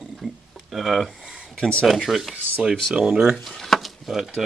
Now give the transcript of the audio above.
concentric slave cylinder, but